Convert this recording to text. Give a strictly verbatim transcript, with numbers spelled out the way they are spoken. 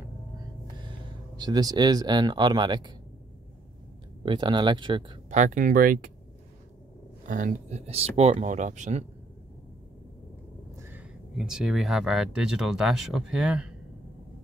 So this is an automatic with an electric parking brake and a sport mode option. You can see we have our digital dash up here.